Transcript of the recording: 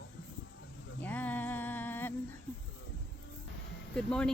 Yan. Good morning.